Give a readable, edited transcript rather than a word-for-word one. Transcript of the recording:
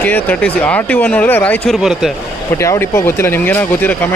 K 36 RTO ನೋಡಿದ್ರೆ ರಾಯಚೂರು ಬರುತ್ತೆ. But ಯಾವ ಡಿಪೋ ಗೊತ್ತಿಲ್ಲ. ನಿಮ್ಗೇನೋ ಗೊತ್ತಿರೋ ಕಮೆಂಟ್.